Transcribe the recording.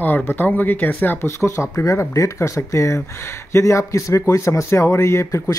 और बताऊंगा कि कैसे आप उसको सॉफ्टवेयर अपडेट कर सकते हैं। यदि आपकी इसमें कोई समस्या हो रही है, फिर कुछ।